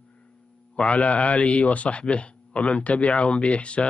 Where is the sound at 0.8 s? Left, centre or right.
Left.